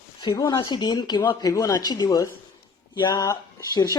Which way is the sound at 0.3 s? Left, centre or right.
Left.